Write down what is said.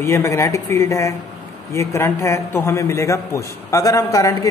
ये magnetic field है, ये करंट है, तो हमें मिलेगा पुश। अगर हम करंट की